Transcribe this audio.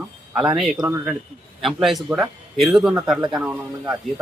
అలానే ఇక్కడ ఉన్నటువంటి ఎంప్లాయీస్ కూడా పెరుగుతున్న ధరలకు అనుగుణంగా జీతాలు.